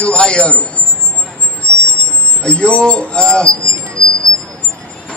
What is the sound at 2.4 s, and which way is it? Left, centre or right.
Speech, left.